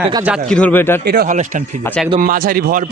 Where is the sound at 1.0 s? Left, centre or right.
Right.